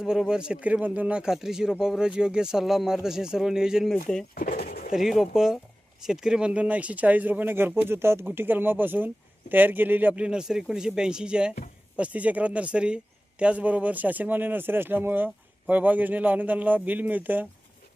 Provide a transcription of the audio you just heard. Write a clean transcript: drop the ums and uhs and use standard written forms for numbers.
बरोबर शेतकरी बंधूंना खात्रीशीर रोपाबरोबर योग्य सल्ला, मार्गदर्शन, सर्व नियोजन मिळते. तर ही रोपं शेतकरी बंधूंना 140 रुपयाने घरपोच होतात. गुटी कलमापासून तयार केलेली आपली नर्सरी 1982ची आहे. 35 एकरात नर्सरी. त्याचबरोबर शासनमान्य नर्सरी असल्यामुळं फळबाग योजनेला अनुदानाला बिल मिळतं.